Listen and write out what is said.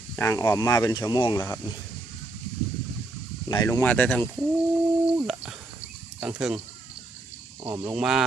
ย่างอ้อมมาเป็นชั่วโมงแล้วครับ ไหลลงมาแต่ทางพู้นละ ทางเทิง อ้อมลงมา